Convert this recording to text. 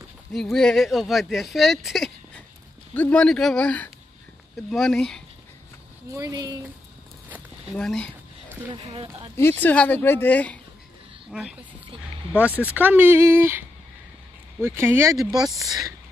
The way over there. Faith. Good morning, Grandma. Good morning. Morning. Good morning. You too have a great day. Bus is coming. We can hear the bus.